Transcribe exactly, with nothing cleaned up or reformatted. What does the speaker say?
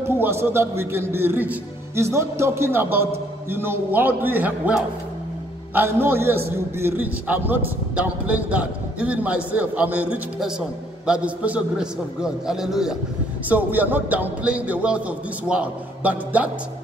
Poor so that we can be rich. He's not talking about, you know, worldly wealth. I know, yes, you'll be rich. I'm not downplaying that. Even myself, I'm a rich person by the special grace of God. Hallelujah. So we are not downplaying the wealth of this world, but that.